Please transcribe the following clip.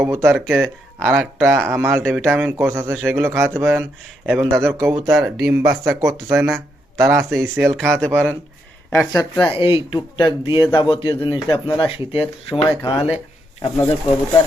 কবুতরকে আর একটা multivitamin course আছে, সেগুলো খাওয়াতে পারেন। এবং যাদের কবুতর ডিম বাচ্চা করতে চায় না, তারা আছে ইসিএল খাওয়াতে পারেন। এটসেট্রা। এই টুকটাক দিয়ে যাবতীয় জিনিসটা আপনারা শীতের সময় খাওয়ালে আপনাদের কবুতর।